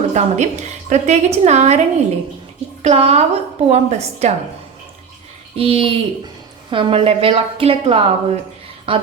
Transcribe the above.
കൊടുത്താൽ മതി. പ്രത്യേകിച്ച് നാരങ്ങയില്ലേ, ഈ ക്ലാവ് പോവാൻ ബെസ്റ്റാണ്. ഈ നമ്മളുടെ വിളക്കിലെ ക്ലാവ്.